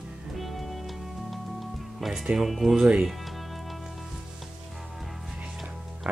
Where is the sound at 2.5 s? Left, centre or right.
Centre.